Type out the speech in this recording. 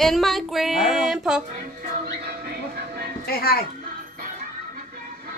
And my grandpa. Say hi.